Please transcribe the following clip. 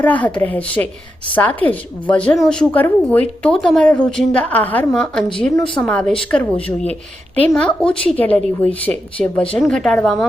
રાહત રહે છે. સાથે જ વજન ઓછું કરવું હોય તો તમારા રોજિંદા આહારમાં અંજીરનો સમાવેશ કરવો જોઈએ. તેમાં ઓછી કેલરી હોય છે, જે વજન ઘટાડવામાં.